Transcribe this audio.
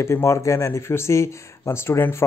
JP Morgan, and if you see one student from